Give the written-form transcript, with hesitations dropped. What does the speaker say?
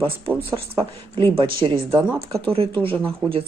Спонсорство, либо через донат, который тоже находится.